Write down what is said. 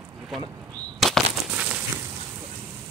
Zilikuwa na.